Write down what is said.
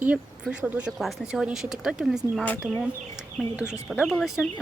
І вийшло дуже класно. Сьогодні ще тіктоків не знімала, тому мені дуже сподобалося.